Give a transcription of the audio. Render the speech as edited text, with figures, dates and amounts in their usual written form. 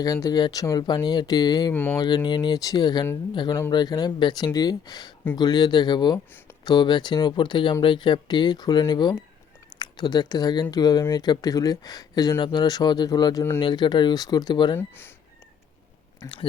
এখান থেকে 100 ml পানি এটি মগে নিয়ে নিয়েছি। এখন আমরা এখানে ভ্যাকসিনটি গুলিয়ে দেখাবো। তো ভ্যাকসিনের উপর থেকে আমরা এই ক্যাপটি খুলে নিব। তো দেখতে থাকেন কীভাবে আমি এই ক্যাপটি খুলি। এই জন্য আপনারা সহজে খোলার জন্য নেল কাটার ইউজ করতে পারেন।